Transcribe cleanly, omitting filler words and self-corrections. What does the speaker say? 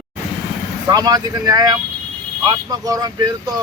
సామాజిక న్యాయం, ఆత్మగౌరవం పేరుతో.